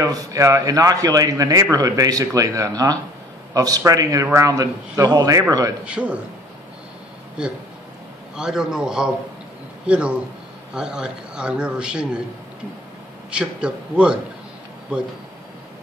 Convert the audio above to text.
Of inoculating the neighborhood, basically, then, huh? Of spreading it around the whole neighborhood. Sure. Yeah. I don't know how, you know, I've never seen it chipped up wood, but.